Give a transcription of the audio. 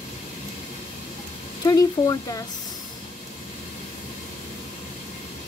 34 deaths.